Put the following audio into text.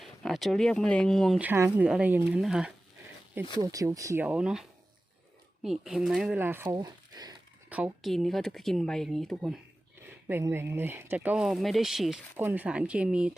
อาจจะเรียกแมลงงวงช้างหรืออะไรอย่างนั้นนะคะ เป็นตัวเขียวๆเนาะ นี่เห็นไหมเวลาเขากินนี่เขาจะกินใบอย่างนี้ทุกคน แหว่งๆเลย แต่ก็ไม่ได้ฉีดพ่นสารเคมี